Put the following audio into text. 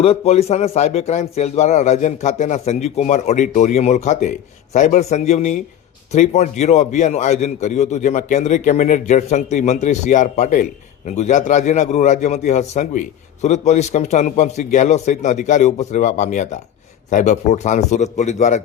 Surat police અને cyber crime cell દ્વારા અડાજણ ખાતેના સંજીવ કુમાર ઓડિટોરિયમ હોલ ખાતે સાયબર સંજીવની 3.0 અભિયાનનું આયોજન કર્યું હતું, જેમાં કેન્દ્રીય કેબિનેટ જળશક્તિ મંત્રી સીઆર પાટીલ અને ગુજરાત રાજ્યના ગૃહ રાજ્યમંત્રી હર્ષ સંઘવી, સુરત પોલીસ કમિશનર અનુપમસિંહ ગેહલોત સહિતના અધિકારીઓ ઉપસ્થિત રહેવા પામ્યા હતા. સાયબર ફ્રોડ સામે સુરત પોલીસ દ્વારા.